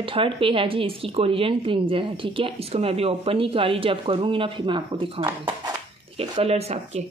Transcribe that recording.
Third पे है जी इसकी कोलेजन क्लींजर है, ठीक है। इसको मैं अभी ओपन नहीं कर रही, जब करूँगी ना फिर मैं आपको दिखाऊंगी, ठीक है। कलर सबके।